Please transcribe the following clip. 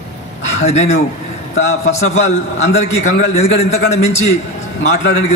నేను first of all అందరికీ congrats, ఎందుకంటే ఇంతకన్నా మించి మాట్లాడడానికి.